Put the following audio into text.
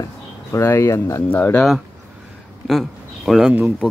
Por ahí andando ahora, ¿no? Volando un poco.